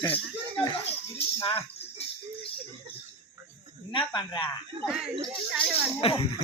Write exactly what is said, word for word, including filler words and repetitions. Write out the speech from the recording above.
இருக்குமா? என்ன பண்ற?